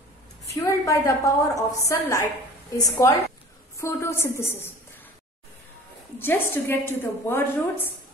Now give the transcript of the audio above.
Fueled by the power of sunlight is called photosynthesis. Just to get to the word roots.